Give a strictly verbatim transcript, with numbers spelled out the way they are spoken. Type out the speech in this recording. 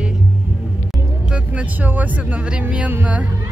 Тут началось одновременно.